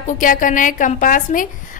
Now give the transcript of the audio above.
आपको क्या करना है, कंपास में।